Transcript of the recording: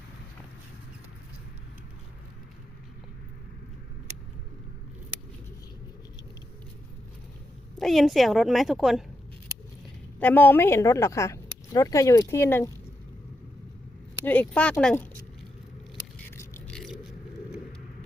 ได้ยินเสียงรถไหมทุกคน แต่มองไม่เห็นรถหรอกค่ะ รถก็อยู่อีกที่หนึ่ง อยู่อีกฟากหนึ่ง